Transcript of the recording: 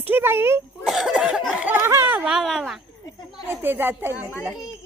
कसली बाई? वा वा वा वा. ते जात आहे ना तिला.